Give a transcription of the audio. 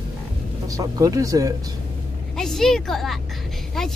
That's not good, is it? Has you got that? Has